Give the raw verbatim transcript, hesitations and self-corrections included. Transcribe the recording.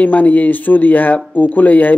Imaanayay stuudiyaha uu ku leeyahay.